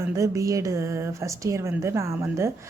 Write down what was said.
வந்து BEd first year வந்து நான் வந்து.